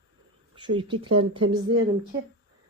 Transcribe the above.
Şu ipliklerini temizleyelim ki.